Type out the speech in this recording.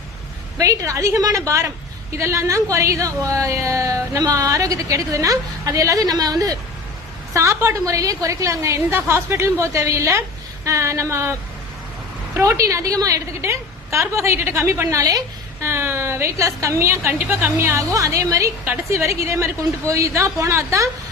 Wait அதிகமான பாரம், இதெல்லாம் தான் குறையுது, நம்ம ஆரோக்கியத்தை கெடுக்குதுன்னா அது எல்லாத்தையும் நம்ம வந்து சாப்பாட்டு முறையிலேயே குறைக்கலாங்க. எந்த ஹாஸ்பிட்டலும் போக தேவையில்லை. நம்ம புரோட்டீன் அதிகமாக எடுத்துக்கிட்டு கார்போஹைட்ரேட்டை கம்மி பண்ணாலே வெயிட் லாஸ் கம்மியாக கண்டிப்பாக கம்மியாகும். அதே மாதிரி கடைசி வரைக்கும் இதே மாதிரி கொண்டு போய் தான் போனால் தான்.